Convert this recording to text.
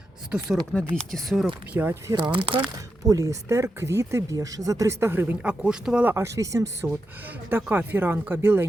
140 на 245 фіранка, поліестер, квіти, беж за 300 гривень, а коштувала аж 800. Така фіранка біленька.